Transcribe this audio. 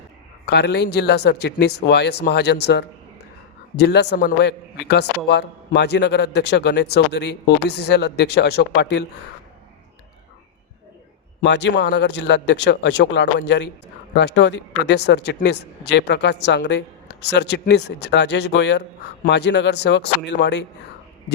कार्यालयीन जिल्हा सरचिटणीस YS Mahajan sir, जिल्हा समन्वयक विकास पवार, माजी नगराध्यक्ष गणेश चौधरी, OBC sale अध्यक्ष अशोक पाटील, माजी महानगर जिल्हाध्यक्ष अशोक लाडवंजारी, राष्ट्रवादी प्रदेश सरचिटणीस जयप्रकाश चांगरे, सरचिटणीस राजेश गोयर, माजी नगरसेवक सुनील माळी.